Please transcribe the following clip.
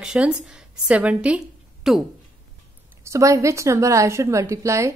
Fractions 72. So by which number I should multiply